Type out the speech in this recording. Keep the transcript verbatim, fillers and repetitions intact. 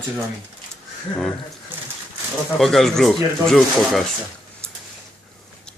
Pokaż brzuch, brzuch pokaż.